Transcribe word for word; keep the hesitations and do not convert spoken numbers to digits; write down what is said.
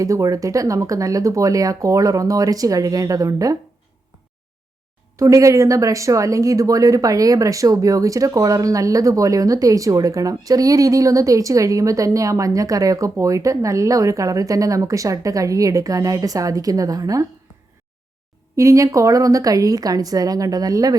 ചെയ്ത് കൊടുത്തിട്ട് നമുക്ക് നല്ലതുപോലെ ആ കോളർ ഒന്ന് ഉരച്ച് കഴുകേണ്ടതുണ്ട്. തുണി കഴുകുന്ന ബ്രഷോ അല്ലെങ്കിൽ ഇതുപോലെ ഒരു പഴയ ബ്രഷോ ഉപയോഗിച്ചിട്ട് കോളറിൽ നല്ലതുപോലെ ഒന്ന് തേച്ച് കൊടുക്കണം. ചെറിയ രീതിയിലൊന്ന് തേച്ച് കഴിയുമ്പോൾ തന്നെ ആ മഞ്ഞക്കറയൊക്കെ പോയിട്ട് നല്ല ഒരു കളറിൽ തന്നെ നമുക്ക് ഷർട്ട് കഴുകിയെടുക്കാനായിട്ട് സാധിക്കുന്നതാണ്. ഇനി ഞാൻ കോളർ ഒന്ന് കഴുകി കാണിച്ചു തരാം. കണ്ടോ, നല്ല.